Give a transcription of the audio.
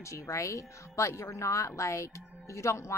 right? But you're not like, you don't want